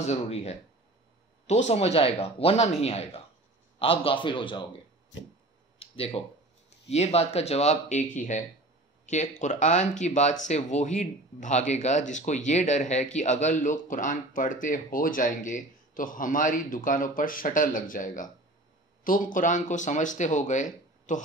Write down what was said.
ज़रूरी है, तो समझ आएगा, वरना नहीं आएगा, आप गाफिल हो जाओगे। देखो, ये बात का जवाब एक ही है कि कुरान की बात से वो ही भागेगा जिसको ये डर है कि अगर लोग कुरान पढ़ते हो जाएंगे तो हमारी दुकानों पर शटर लग जाएगा। तुम कुरान को समझते हो गए तो।